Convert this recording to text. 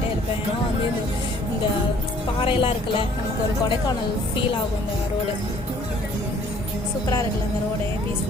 இருப்பேன். ஏன்னா வந்து இந்த பாறையெல்லாம் இருக்குல்ல, நமக்கு ஒரு கொடைக்கானல் ஃபீல் ஆகும். இந்த ரோடு சூப்பராக இருக்குல்ல, இந்த ரோடு. பீஸ்ஃபுல்.